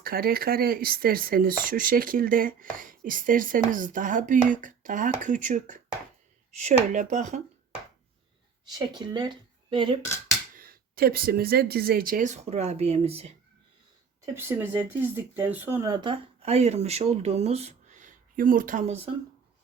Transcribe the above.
Kare kare, isterseniz şu şekilde, isterseniz daha büyük, daha küçük. Şöyle bakın. Şekiller verip tepsimize dizeceğiz kurabiyemizi. Tepsimize dizdikten sonra da ayırmış olduğumuz yumurtamızın